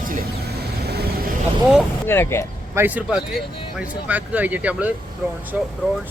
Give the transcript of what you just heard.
അപ്പോ ഇങ്ങനെയൊക്കെ മൈസൂർ പാക്ക് കഴിഞ്ഞിട്ട് നമ്മള് ഡ്രോൺ ഷോ.